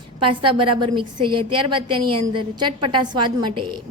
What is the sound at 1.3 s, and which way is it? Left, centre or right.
Speech, right.